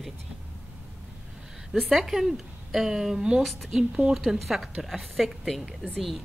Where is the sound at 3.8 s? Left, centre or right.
Centre.